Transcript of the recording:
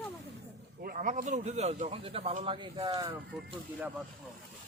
আমার কথা উঠে যাও, যখন যেটা ভালো লাগে এটা ফোট দিলা বা।